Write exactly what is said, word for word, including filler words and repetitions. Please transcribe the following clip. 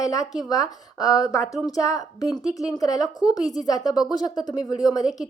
किंवा बाथरूमच्या भिंती क्लीन करायला खूप इझी जातं. बघू शकता तुम्ही व्हिडिओमध्ये की.